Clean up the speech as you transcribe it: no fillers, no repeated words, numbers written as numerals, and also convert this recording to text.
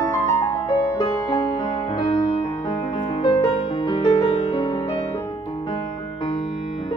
(no speech)